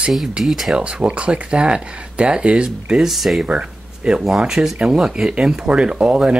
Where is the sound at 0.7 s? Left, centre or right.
Centre.